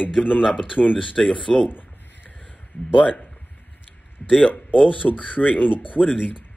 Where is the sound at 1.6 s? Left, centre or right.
Left.